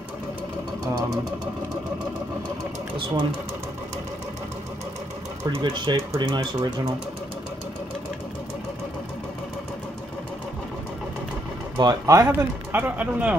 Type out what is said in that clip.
This one, pretty good shape, pretty nice original. But I haven't, I don't know.